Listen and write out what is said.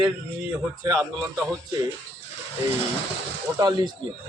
নিয়ে হচ্ছে আন্দোলনটা হচ্ছে এই ভোটার লিস্ট নিয়ে।